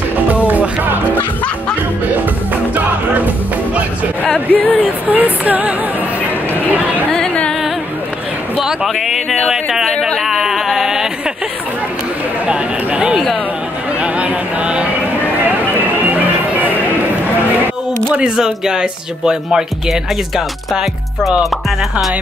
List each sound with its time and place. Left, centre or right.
0.3 s music: right
2.7 s music: right
4.2 s speech: left
5.1 s speech: right
6.5 s chatter: right
8.8 s a sound: centre
9.8 s a sound: centre
10.2 s a sound: centre
12.4 s a sound: right
14.0 s music: right
16.1 s music: right
18.3 s speech: centre